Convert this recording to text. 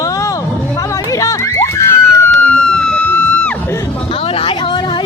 ความหวังที่เธอ เอาอะไร เอาอะไร